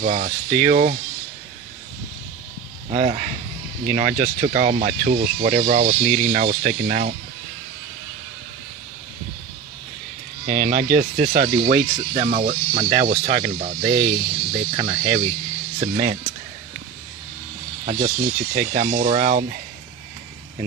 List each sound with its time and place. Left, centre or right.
0.0 s speech: right
2.9 s speech: right
10.4 s speech: right
17.8 s speech: right